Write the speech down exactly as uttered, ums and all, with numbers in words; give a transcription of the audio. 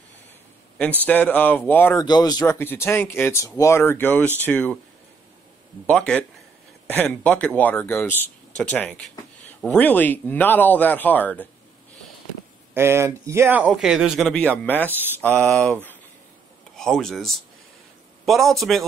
Instead of water goes directly to tank, it's water goes to bucket, and bucket water goes to tank. Really, not all that hard. And yeah, okay, there's gonna be a mess of hoses, but ultimately,